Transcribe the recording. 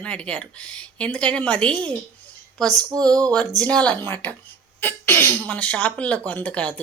అడిగారు. ఎందుకంటే మాది పసుపు ఒరిజినల్ అనమాట, మన షాపుల్లో కొంద కాదు.